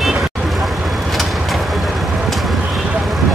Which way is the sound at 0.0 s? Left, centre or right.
Centre.